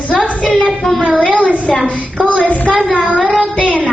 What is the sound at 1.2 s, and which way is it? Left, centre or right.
Speech, left.